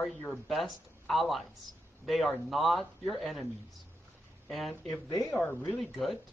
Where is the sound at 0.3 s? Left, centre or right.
Centre.